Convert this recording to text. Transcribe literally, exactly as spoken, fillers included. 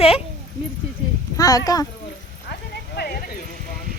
ते मिरचीचे. हा का?